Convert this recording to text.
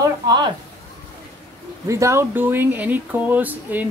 Art without doing any course in.